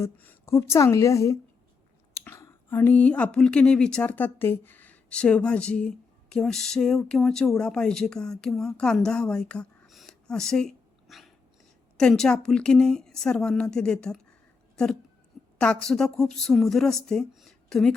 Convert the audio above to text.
खूप चांगली आहे आणि आपुलकीने विचारतात ते, शेवभाजी किंवा शेव किंवा चिवडा पाहिजे का किंवा कांदा हवा आहे का, असे त्यांच्या आपुलकीने सर्वांना ते देतात. तर ताकसुद्धा खूप सुमधुर असते. तुम्ही.